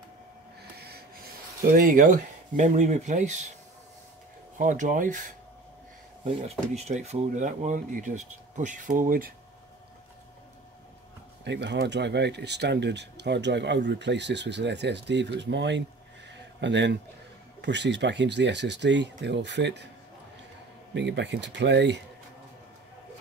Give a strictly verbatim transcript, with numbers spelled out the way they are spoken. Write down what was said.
So there you go, memory replace, hard drive. I think that's pretty straightforward with that one. You just push it forward, take the hard drive out. It's standard hard drive. I would replace this with an S S D if it was mine, and then push these back into the S S D. They all fit. Bring it back into play.